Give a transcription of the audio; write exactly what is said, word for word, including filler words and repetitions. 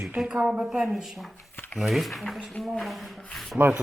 P K O B P, misiu. No i? Jakaś umowa chyba. Ma to.